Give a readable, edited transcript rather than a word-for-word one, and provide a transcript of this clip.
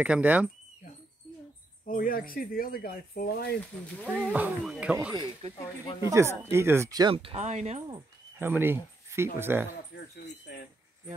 Come down? Yeah. Oh yeah, I can see the other guy flying through the trees. Oh my God. He just jumped. I know. How many feet was that? Up here too, he's saying.